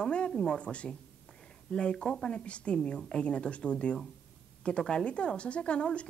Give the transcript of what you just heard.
Ρωμαίο επιμόρφωση. Λαϊκό πανεπιστήμιο έγινε το στούντιο. Και το καλύτερο, σας έκανα όλους.